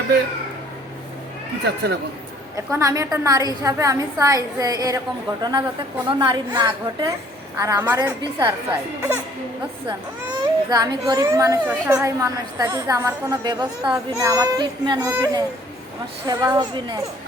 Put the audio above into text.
কি চাচ্ছেন এখন? এখন আমি একটা নারী হিসাবে আমি চাই যে এরকম ঘটনা যাতে কোনো নারীর না ঘটে, আর আমার এর বিচার চাই, বুঝছেন? যে আমি গরিব মানুষ, অসহায় মানুষ, তাই যে আমার কোনো ব্যবস্থা হবে না, আমার ট্রিটমেন্ট হবে না, আমার সেবা হবে না।